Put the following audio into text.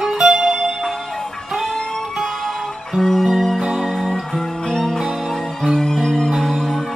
(no speech)